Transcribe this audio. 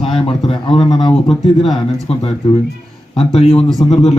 ಸಹಾಯ ಮಾಡ್ತಾರೆ. ಅವರನ್ನು ನಾವು ಪ್ರತಿದಿನ ನೆನೆಸ್ಕೊತಾ ಇರ್ತೀವಿ ಅಂತ ಈ ಒಂದು ಸಂದರ್ಭದಲ್ಲಿ.